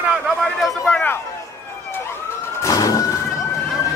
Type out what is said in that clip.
Nobody does a burnout.